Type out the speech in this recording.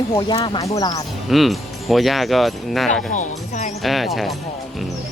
โฮย่าไม้โบราณ โฮย่าก็น่ารัก ดอกหอมใช่เขาจะ ใช่ ดอกหอม อืม